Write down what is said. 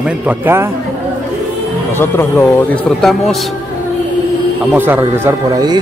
Momento acá, nosotros lo disfrutamos. Vamos a regresar por ahí.